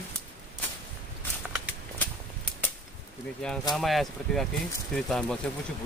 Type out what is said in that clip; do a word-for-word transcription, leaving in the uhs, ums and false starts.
Jenis yang sama ya seperti tadi, jenis bahan cepu-cepu.